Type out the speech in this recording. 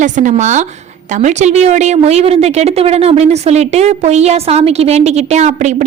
லட்சணமா தமிழ்ச்செல்வியோடைய மொய் விருந்தை கெடுத்து விடணும் அப்படின்னு சொல்லிட்டு பொய்யா சாமிக்கு வேண்டிக்கிட்டேன் அப்படி இப்படி.